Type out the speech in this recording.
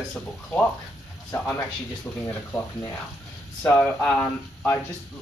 Accessible clock. So I'm actually just looking at a clock now. So I just